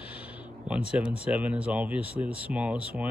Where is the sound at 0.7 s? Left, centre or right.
Centre.